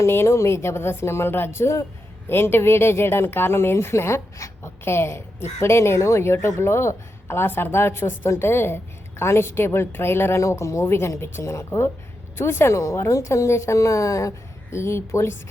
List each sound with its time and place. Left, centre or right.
0.0 s speech: left
1.5 s speech: left
2.3 s speech: left
12.7 s a woman's voice: left